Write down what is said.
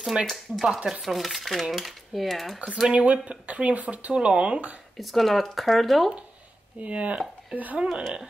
To make butter from this cream. Yeah. Because when you whip cream for too long, it's gonna curdle. Yeah. How many?